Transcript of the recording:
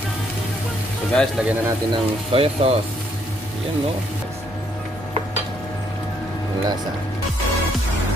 So guys, lagyan na natin ng soya sauce. Ayan, no? Ang lasa.